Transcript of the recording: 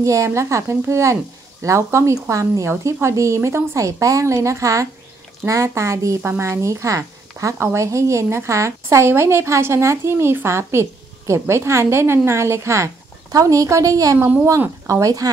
แยมแล้วค่ะเพื่อนๆแล้วก็มีความเหนียวที่พอดีไม่ต้องใส่แป้งเลยนะคะ หน้าตาดีประมาณนี้ค่ะพักเอาไว้ให้เย็นนะคะใส่ไว้ในภาชนะที่มีฝาปิดเก็บไว้ทานได้นานๆเลยค่ะเท่านี้ก็ได้แยมมะม่วงเอาไว้ทาน